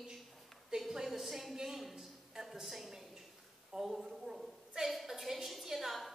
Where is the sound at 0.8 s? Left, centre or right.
Centre.